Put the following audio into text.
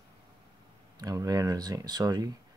हाम्रो यहाँनिर चाहिँ, सरी।